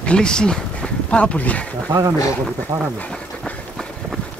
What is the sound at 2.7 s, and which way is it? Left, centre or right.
Speech, right.